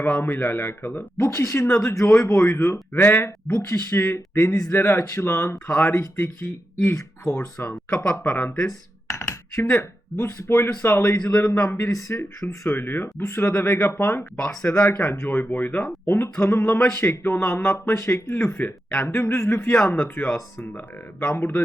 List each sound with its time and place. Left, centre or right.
0.0 s speech: left
1.3 s speech: left
8.3 s speech: left
10.2 s speech: left
11.9 s speech: left
12.7 s speech: left
19.0 s speech: left
19.9 s speech: left